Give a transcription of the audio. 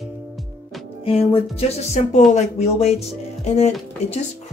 And with just a simple like wheel weights in it, it just